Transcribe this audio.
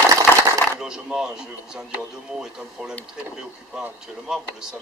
Du logement, je vais vous en dire deux mots, est un problème très préoccupant actuellement, vous le savez.